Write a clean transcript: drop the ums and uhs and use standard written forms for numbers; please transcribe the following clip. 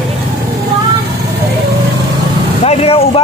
Nay, bili kang uba.